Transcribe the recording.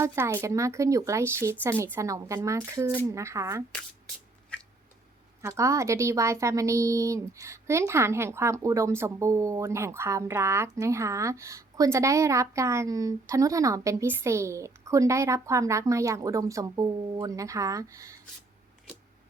าใจกันมากขึ้นอยู่ใกล้ชิดสนิทสนมกันมากขึ้นนะคะ แล้วก็ The Divine Feminine พื้นฐานแห่งความอุดมสมบูรณ์ แห่งความรักนะคะ คุณจะได้รับการทนุถนอมเป็นพิเศษ คุณได้รับความรักมาอย่างอุดมสมบูรณ์นะคะ